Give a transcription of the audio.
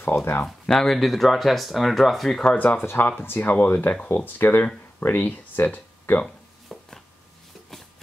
Fall down. Now I'm going to do the draw test. I'm going to draw 3 cards off the top and see how well the deck holds together. Ready, set, go.